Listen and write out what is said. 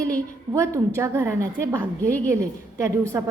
गेली व तुमच्या घराण्याचे भाग्यही गेले. त्या दिवसापासून.